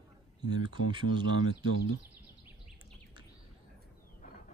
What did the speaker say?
Yine bir komşumuz rahmetli oldu.